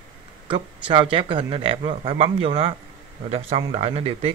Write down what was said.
Cúp sao chép cái hình nó đẹp đó, phải bấm vô nó rồi xong đợi nó điều tiết.